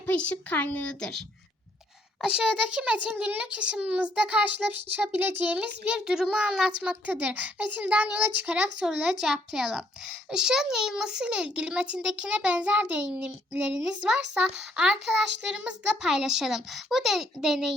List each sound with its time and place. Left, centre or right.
0.1 s speech: left
2.2 s a child's voice: centre; by 5.5 s right
6.1 s a child's voice: centre
7.0 s a child's voice: right
8.5 s a child's voice: centre
9.2 s a child's voice: centre; by 13.6 s right
13.7 s a child's voice: centre